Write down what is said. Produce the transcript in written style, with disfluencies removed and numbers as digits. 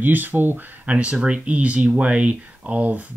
Useful, and it's a very easy way of